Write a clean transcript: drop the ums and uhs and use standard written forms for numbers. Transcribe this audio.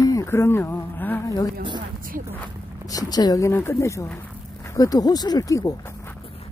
네, 그럼요. 아, 여기 명상하기 최고. 진짜 여기는 끝내줘. 그것도 호수를 끼고.